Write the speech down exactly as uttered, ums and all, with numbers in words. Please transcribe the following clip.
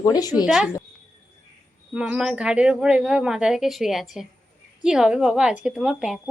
করে শুয়েছিল। মাম্মা ঘাড়ের ওপর এভাবে মাথা রেখে শুয়ে আছে। কি হবে বাবা আজকে তোমার প্যাঁকু?